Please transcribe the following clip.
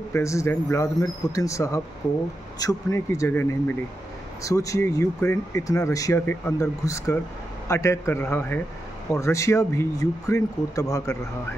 President Vladimir Putin साहब को छुपने की जगह नहीं मिली। सोचिए, यूक्रेन इतना रशिया के अंदर घुसकर अटैक कर रहा है और रशिया भी यूक्रेन को तबाह कर रहा है।